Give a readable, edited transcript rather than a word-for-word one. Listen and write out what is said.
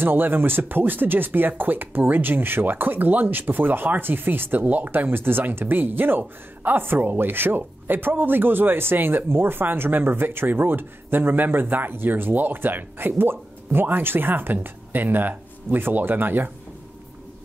Was supposed to just be a quick bridging show, a quick lunch before the hearty feast that Lockdown was designed to be. You know, a throwaway show. It probably goes without saying that more fans remember Victory Road than remember that year's Lockdown. Hey, what actually happened in Lethal Lockdown that year?